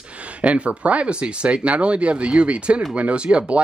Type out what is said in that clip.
And for privacy's sake, not only do you have the UV tinted windows, you have black